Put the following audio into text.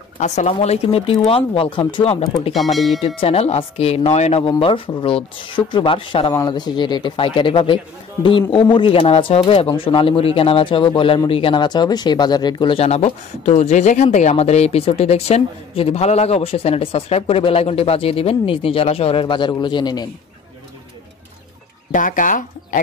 আসসালামু আলাইকুম everyone, welcome to আমরা পোল্ট্রি খামারি ইউটিউব চ্যানেল। আজকে 9 নভেম্বর রোজ শুক্রবার সারা বাংলাদেশে যে রেটে পাইকারি ভাবে ডিম ও মুরগি কেনা বেচা হবে এবং সোনালী মুরগি কেনা বেচা হবে, ব্রয়লার মুরগি কেনা বেচা হবে, সেই বাজার রেটগুলো জানাবো। তো যে যেখান থেকে আমাদের এই এপিসোডটি দেখছেন, যদি ভালো লাগে অবশ্যই চ্যানেলটি সাবস্ক্রাইব করে বেল আইকনটি বাজিয়ে দিবেন। নিজ নিজ জেলা শহরের বাজারগুলো জেনে নিন। ঢাকা।